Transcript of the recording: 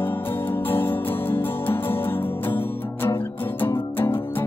(no speech)